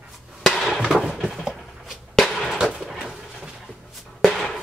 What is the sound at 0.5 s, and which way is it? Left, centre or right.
Hammer, centre.